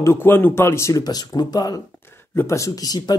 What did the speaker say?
De quoi nous parle ici le passouk? Nous parle le passouk ici pas